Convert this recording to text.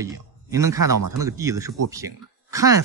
影，您能看到吗？它那个地子是不平的，看。